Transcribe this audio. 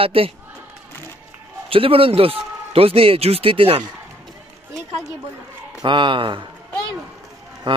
आते। जल्दी बोलो ना दोस्त। दोस्त नहीं है, जूस देते ना हम। ये खा के बोलो। हाँ। हाँ।